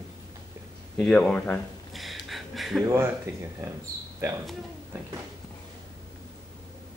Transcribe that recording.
Can you do that one more time? Can you take your hands down? Thank you.